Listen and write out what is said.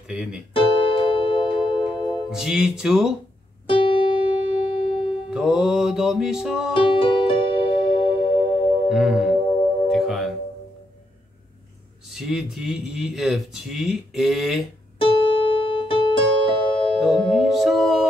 Thei a ni. G chu do do mi so. Tikhan C D E F G A do mi so.